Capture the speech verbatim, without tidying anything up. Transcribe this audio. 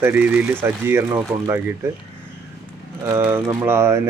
രീതിയിൽ സജ്ജീകരണമൊക്കെ ഉണ്ടാക്കിയിട്ട് നമ്മളതിനെ.